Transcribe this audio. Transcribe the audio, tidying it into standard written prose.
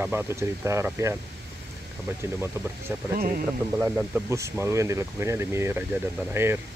Atau cerita rakyat. Kaba Cindomoto berkisah pada cerita pembelaan dan tebus malu yang dilakukannya demi raja dan tanah air.